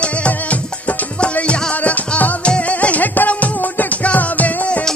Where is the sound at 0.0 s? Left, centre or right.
Left.